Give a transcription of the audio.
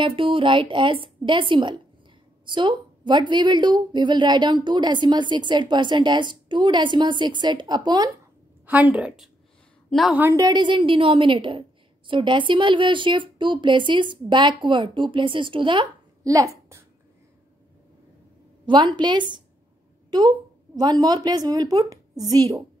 Have to write as decimal. So what we will do, we will write down 2.68% as 2.68 upon 100. Now 100 is in denominator. So decimal will shift two places backward, two places to the left. One place, 2, one more place we will put 0.